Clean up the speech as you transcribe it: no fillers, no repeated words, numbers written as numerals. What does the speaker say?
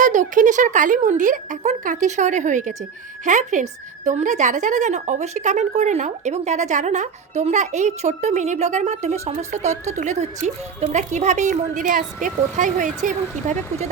দক্ষিণেশ্বর কালী মন্দির এখন কাঁথি শহরে হয়ে গেছে। হ্যাঁ ফ্রেন্ডস, তোমরা যারা যারা জানো অবশ্যই কমেন্ট করে নাও, এবং যারা জানো না তোমরা এই ছোট্ট মিনি ব্লগের মাধ্যমে সমস্ত তথ্য তুলে ধরছি, তোমরা কিভাবে এই মন্দিরে আসবে, কোথায় হয়েছে এবং কিভাবে পুজো।